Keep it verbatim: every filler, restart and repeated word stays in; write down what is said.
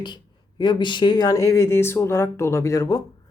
Ya bir şey, yani ev hediyesi olarak da olabilir bu.